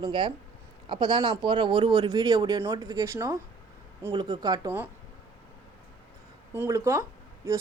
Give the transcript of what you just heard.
கொடுங்க. அப்போ தான் நான் போகிற ஒரு ஒரு வீடியோவுடைய நோட்டிஃபிகேஷனும் உங்களுக்கு காட்டும், உங்களுக்கும்.